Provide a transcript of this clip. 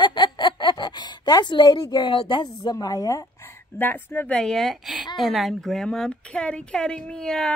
That's Lady Girl. That's Zamaya. That's Nevaeh. And I'm Grandma Catty Catty Meow.